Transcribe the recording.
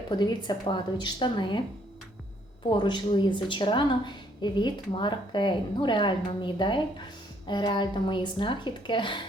Подивіться, падають штани. Поруч Луїза Чирано від Маркейн. Ну, реально мій день, реально мої знахідки.